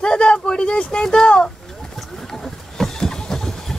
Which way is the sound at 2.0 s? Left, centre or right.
Centre.